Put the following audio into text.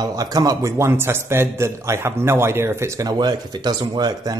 I've come up with one test bed that I have no idea if it's going to work. If it doesn't work, then